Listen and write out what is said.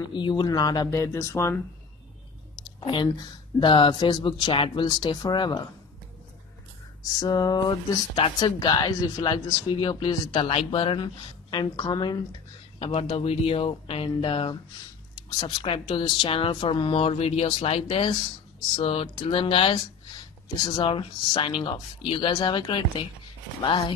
You will not update this one, and the Facebook chat will stay forever. So that's it guys. If you like this video, please hit the like button and comment about the video, and subscribe to this channel for more videos like this. So till then guys, this is all, signing off. You guys have a great day. Bye.